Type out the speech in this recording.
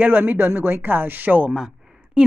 Girl, when mi done, mi going call shawarma.